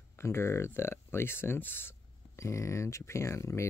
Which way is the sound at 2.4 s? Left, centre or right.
Left.